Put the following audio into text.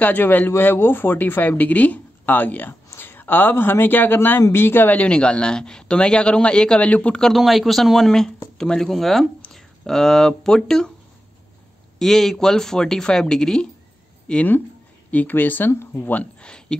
का जो वैल्यू है वो 45 डिग्री आ गया। अब हमें क्या करना है, बी का वैल्यू निकालना है। तो मैं क्या करूँगा, ए का वैल्यू पुट कर दूंगा इक्वेशन 1 में। तो मैं लिखूंगा put A equal 45 degree in equation 1।